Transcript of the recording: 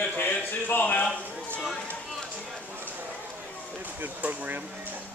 Kids, see the ball now. They have a good program.